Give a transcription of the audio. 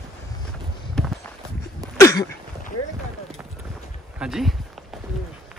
हाँ जी।